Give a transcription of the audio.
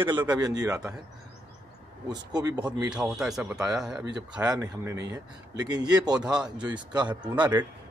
Colour का भी अंजीर आता है, उसको भी बहुत मीठा होता है ऐसा बताया है। अभी जब खाया नहीं हमने नहीं है, लेकिन ये पौधा जो इसका है पूना रेड,